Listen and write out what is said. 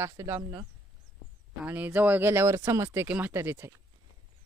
असं लांबणं आणि जवळ गेल्यावर समजते की म्हातारीच आहे.